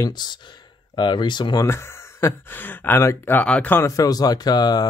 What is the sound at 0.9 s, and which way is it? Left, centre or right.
Speech, left.